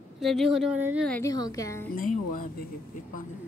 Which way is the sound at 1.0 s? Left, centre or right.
Centre.